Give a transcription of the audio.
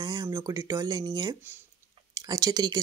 है। हम लोग को डिटॉल लेनी है, अच्छे तरीके।